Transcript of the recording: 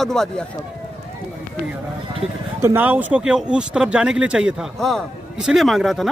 डुबा दिया सब। ठीक है, तो नाव उसको क्या उस तरफ जाने के लिए चाहिए था? हाँ, इसीलिए मांग रहा था ना।